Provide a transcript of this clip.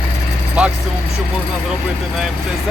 Максимум, що можна зробити на МТЗ,